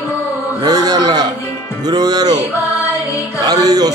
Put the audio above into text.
రవి గారుల గురువు గారు కార్తీక.